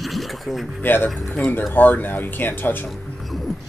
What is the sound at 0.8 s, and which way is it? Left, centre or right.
Speech, left.